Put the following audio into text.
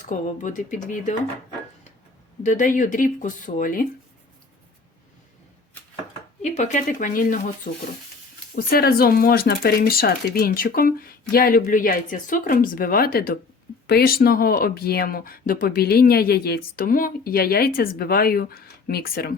Буде під відео. Додаю дрібку солі і пакетик ванільного цукру. Усе разом можна перемішати вінчиком. Я люблю яйця з цукром збивати до пишного об'єму, до побіління яєць, тому я яйця збиваю міксером.